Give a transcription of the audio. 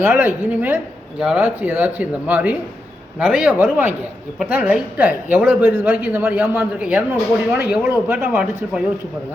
அதனால் இனிமேல் யாராச்சும் ஏதாச்சும் இந்த மாதிரி நிறைய வருவாங்க. இப்போ தான் லைட்டாக எவ்வளோ பேர் இது வரைக்கும் இந்த மாதிரி ஏமாந்துருக்கேன். 200 கோடி ரூபாய் எவ்வளோ பேர்ட்ட அவன் அடிச்சிருப்பான் யோசிச்சு பாருங்க.